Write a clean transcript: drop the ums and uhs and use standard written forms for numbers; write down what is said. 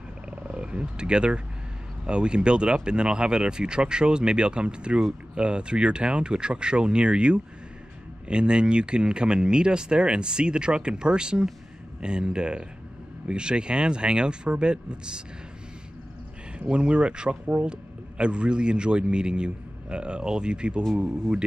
Together, we can build it up, and then I'll have it at a few truck shows. Maybe I'll come through your town to a truck show near you, and then you can come and meet us there and see the truck in person, and we can shake hands, hang out for a bit. When we were at Truck World, I really enjoyed meeting you, all of you people who